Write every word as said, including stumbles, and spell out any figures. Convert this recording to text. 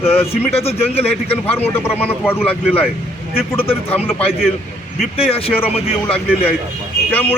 सिमेंटाचं जंगल या ठिकाणी फार मोठ्या प्रमाणात वाढू लागलेलं आहे, ते कुठंतरी थांबलं पाहिजे. बिबटे या शहरामध्ये येऊ लागलेले आहेत, त्यामुळे.